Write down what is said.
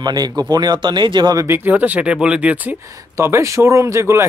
মানে গোপনীয়তা নেই, যেভাবে বিক্রি হচ্ছে সেটাই বলে দিয়েছি। তবে শোরুম যেগুলো